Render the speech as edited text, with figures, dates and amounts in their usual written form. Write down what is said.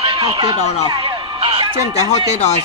福德路咯，这毋知福德路。